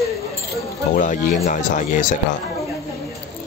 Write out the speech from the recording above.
好啦，已經嗌晒嘢食啦。